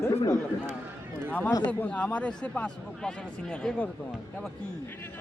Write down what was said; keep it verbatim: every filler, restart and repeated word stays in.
আমার আমার এসে পাঁচ বছরের সিনিয়র। কে কত তোমার? আবার কি?